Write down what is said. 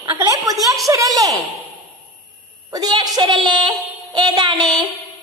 മക്കളെ, പുതിയ അക്ഷരല്ലേ? പുതിയ അക്ഷരല്ലേ? ഏതാണ്?